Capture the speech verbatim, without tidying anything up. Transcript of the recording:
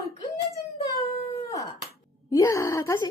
끝내준다. 이야, 다시.